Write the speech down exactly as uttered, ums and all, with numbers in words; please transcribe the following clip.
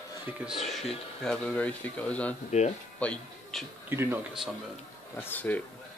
Thick as shit. We have a very thick ozone. Yeah. Like, you, you do not get sunburnt. That's sick.